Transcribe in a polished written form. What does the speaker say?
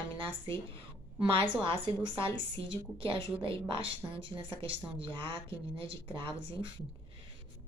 Vitamina C, mais o ácido salicílico, que ajuda aí bastante nessa questão de acne, né, de cravos, enfim.